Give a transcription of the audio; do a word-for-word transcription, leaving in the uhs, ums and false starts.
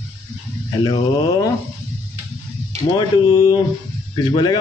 Hello मोटू, कुछ बोलेगा?